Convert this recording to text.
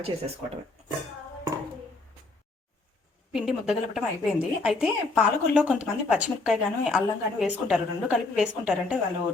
చేసేసుకోవటమే. పిండి ముద్దగలపటం అయిపోయింది. అయితే పాలకూరలో కొంతమంది పచ్చిమిరపకాయ కానీ అల్లం కానీ వేసుకుంటారు, రెండు కలిపి వేసుకుంటారంటే వాళ్ళు.